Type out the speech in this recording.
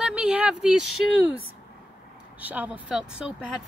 Let me have these shoes. Shalva felt so bad.